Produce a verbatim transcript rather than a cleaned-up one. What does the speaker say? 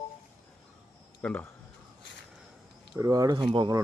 കണ്ടോ, ഒരുപാട് സംഭവങ്ങളുണ്ട്.